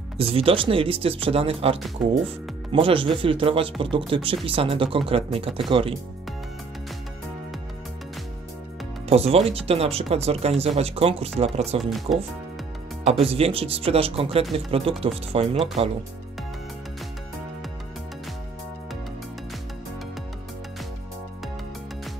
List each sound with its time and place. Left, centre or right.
0.2 s speech: right
9.1 s speech: right
11.8 s speech: centre
13.0 s speech: right